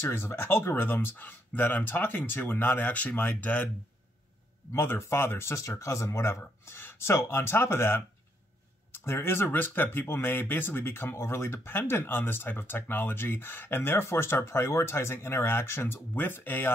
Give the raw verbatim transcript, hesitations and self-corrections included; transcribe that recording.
Series of algorithms that I'm talking to and not actually my dead mother, father, sister, cousin, whatever. So on top of that, there is a risk that people may basically become overly dependent on this type of technology and therefore start prioritizing interactions with A I.